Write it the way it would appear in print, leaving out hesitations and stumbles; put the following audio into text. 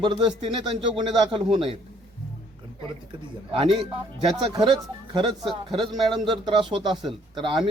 जबरदस्तीने त्यांचे गुन्हे दाखल होऊ नयेत. आणि ज्याचा खरंच खरंच खरंच मॅडम जर त्रास होत असेल तर आम्ही.